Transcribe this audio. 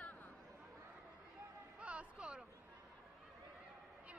Pa, skoro.